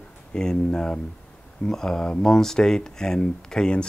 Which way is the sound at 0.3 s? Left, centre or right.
Centre.